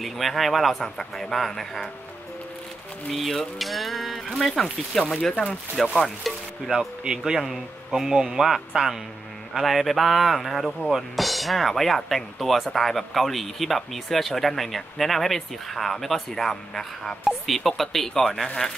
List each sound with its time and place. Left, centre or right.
0.0 s speech: centre
3.1 s speech: centre
5.3 s speech: left
5.8 s speech: centre
6.7 s speech: centre